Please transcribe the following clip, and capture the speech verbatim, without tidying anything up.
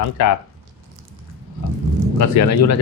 ลังจาก เกษียณอายุราช